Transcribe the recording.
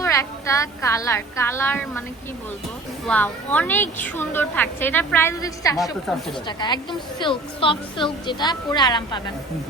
একটা colour, colour মানে কি বলবো, ওয়াও, অনেক সুন্দর থাকছে। এটার প্রাইস হচ্ছে 450 টাকা। একদম silk, soft silk, যেটা পরে আরাম পাবেন।